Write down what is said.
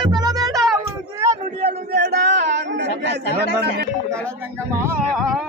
ಬೇಡ, ನುಡಿಯಲು ಬೇಡ. ಸಂಗಮ.